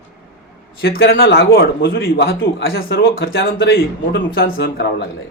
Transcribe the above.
शेतकऱ्यांना लागवड, मजुरी, वाहतूक अशा सर्व खर्चानंतरही मोठं नुकसान सहन करावं लागलं आहे.